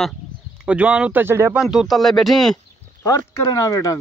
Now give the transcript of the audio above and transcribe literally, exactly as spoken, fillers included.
वो जवान उत्ते चढ़े पन तू तले बैठी। फर्क करे ना बेटा।